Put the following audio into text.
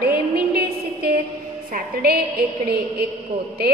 મીંડે 70, સાતડે એકડે 71.